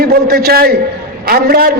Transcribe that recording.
বলতে চাই, আমরা।